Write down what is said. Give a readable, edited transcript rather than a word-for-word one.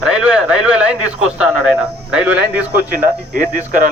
Railway line తీసుకొస్తా అన్నాడు ఆయన. Railway line తీసుకొచ్చిండా? ఏది తీసుకురా?